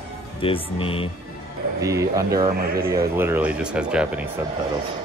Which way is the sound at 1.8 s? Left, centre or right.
Centre.